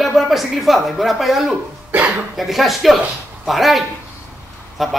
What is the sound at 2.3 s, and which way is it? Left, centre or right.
A man's voice, centre.